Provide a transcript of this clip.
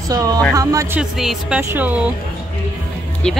So how much is the special event?